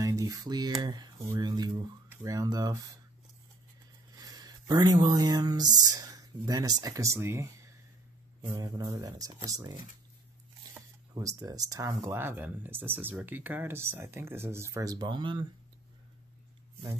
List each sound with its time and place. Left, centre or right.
0.0 s a sound: centre
0.8 s speech: centre
4.1 s speech: centre